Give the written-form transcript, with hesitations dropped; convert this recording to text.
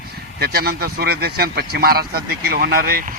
त्याच्यानंतर सूर्यदर्शन पश्चिम महाराष्ट्रात देखील होणार आहे.